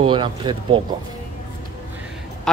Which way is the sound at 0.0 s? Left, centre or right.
Centre.